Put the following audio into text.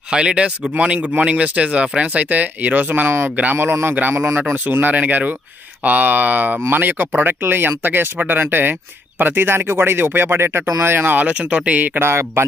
Hi leaders, good morning, good morning Vestige friends. అయితే ఈరోజు మనం గ్రామంలో ఉన్నాం. గ్రామంలో ఉన్నటువంటి సూర్యనారాయణ గారు మన యొక్క ప్రొడక్ట్లు ఎంతగా ఇష్టపడ్డారంటే ప్రతిదానికి కూడా ఇది ఉపయోగపడేటట్టు ఉన్నది అన్న ఆలోచనతోటి ఇక్కడ.